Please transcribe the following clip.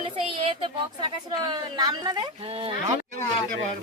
সেই ইয়েতে বক্স রাখা ছিল, নাম না দে।